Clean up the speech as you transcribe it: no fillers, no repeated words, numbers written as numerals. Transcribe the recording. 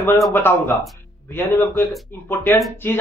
मैं बताऊंगा। भैया ने मैं आपको एक इम्पोर्टेंट चीज।